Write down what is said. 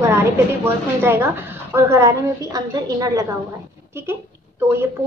गरारे पे भी वर्क मिल जाएगा और गरारे में भी अंदर इनर लगा हुआ है, ठीक है। तो ये।